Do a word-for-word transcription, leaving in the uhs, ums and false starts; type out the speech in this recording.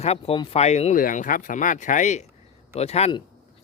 ครับโคมไฟเหลืองๆครับ สามารถใช้ โลชั่น